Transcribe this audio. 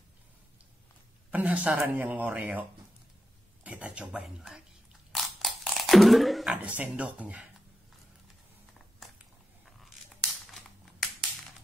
Penasaran yang Oreo? Kita cobain lagi. Ada sendoknya.